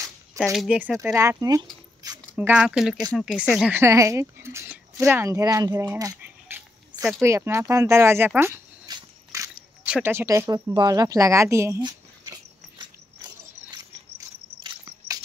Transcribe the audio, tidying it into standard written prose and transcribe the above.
तभी देख सकते हैं रात में गांव के लोकेशन कैसे लग रहा है, पूरा अंधेरा अंधेरा है ना। सब कोई अपना अपना दरवाजा पर छोटा छोटा एक बल्ब लगा दिए हैं।